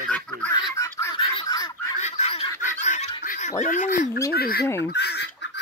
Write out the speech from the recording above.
Olha a mangueira, gente.